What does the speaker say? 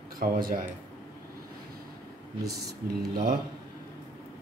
খাওয়া যায়। বিসমিল্লাহ।